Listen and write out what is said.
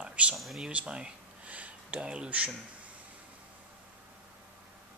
So I'm going to use my dilution.